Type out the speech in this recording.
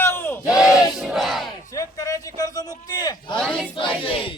शेतकऱ्याची कर्जमुक्ती.